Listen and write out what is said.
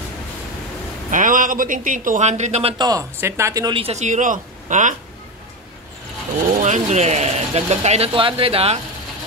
Ay mga kabutingting, 200 naman to. Set natin uli sa 0. Ha? 200. Dagdag tayo ng 200 ha.